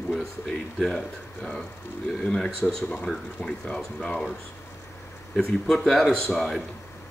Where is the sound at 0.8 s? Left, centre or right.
Centre.